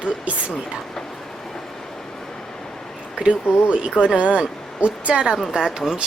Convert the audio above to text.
있습니다. 그리고 이거는 웃자람과 동시에.